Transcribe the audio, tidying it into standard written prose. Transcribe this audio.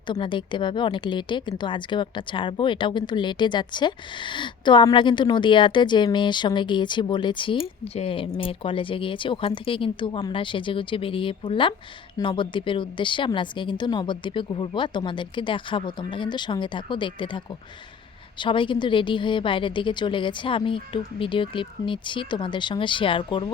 তোমরা দেখতে পাবে অনেক লেটে, কিন্তু আজকেও একটা ছাড়বো, এটাও কিন্তু লেটে যাচ্ছে। তো আমরা কিন্তু নদিয়াতে যে মেয়ের সঙ্গে গিয়েছি, বলেছি যে মেয়ের কলেজে গিয়েছি, ওখান থেকেই কিন্তু আমরা সেজেগুজে বেরিয়ে পড়লাম নবদ্বীপের উদ্দেশ্যে। আমরা আজকে কিন্তু নবদ্বীপে ঘুরবো আর তোমাদেরকে দেখাবো, তোমরা কিন্তু সঙ্গে থাকো, দেখতে থাকো। সবাই কিন্তু রেডি হয়ে বাইরের দিকে চলে গেছে, আমি একটু ভিডিও ক্লিপ নিচ্ছি, তোমাদের সঙ্গে শেয়ার করব।